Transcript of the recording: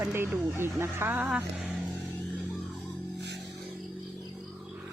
อนๆได้ดูอีกนะคะ